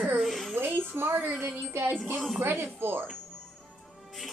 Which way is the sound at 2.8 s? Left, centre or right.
Right.